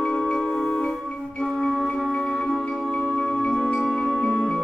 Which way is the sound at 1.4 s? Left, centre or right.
Centre.